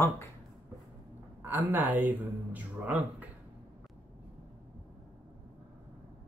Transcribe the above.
I'm not even drunk.